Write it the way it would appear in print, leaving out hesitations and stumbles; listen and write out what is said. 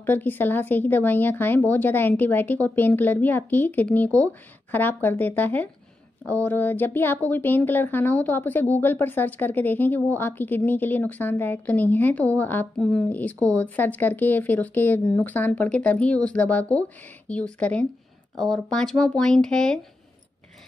Doctor की सलाह से ही दवाइयाँ खाएं। बहुत ज़्यादा एंटीबायोटिक और पेन किलर भी आपकी किडनी को ख़राब कर देता है। और जब भी आपको कोई पेन किलर खाना हो तो आप उसे गूगल पर सर्च करके देखें कि वो आपकी किडनी के लिए नुकसानदायक तो नहीं है। तो आप इसको सर्च करके फिर उसके नुकसान पढ़ के तभी उस दवा को यूज़ करें। और पांचवा पॉइंट है।